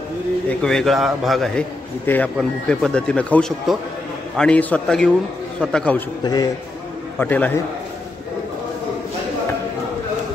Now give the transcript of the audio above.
एक वेगळा भाग आहे, इथे आपण बुफे पद्धतीनं खाऊ शकतो आणि स्वतः घेऊन स्वतः खाऊ शकतो. हे हॉटेल आहे.